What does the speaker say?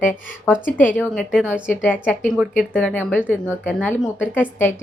കുറച്ച് തരുമോ ഇങ്ങോട്ട് എന്ന് വെച്ചിട്ട് ആ ചട്ടിയും കുടുക്കി എടുത്തുകൊണ്ട് നമ്മൾ തിന്നു നോക്കുക. എന്നാലും മൂപ്പർക്ക് ഇഷ്ടമായിട്ട്.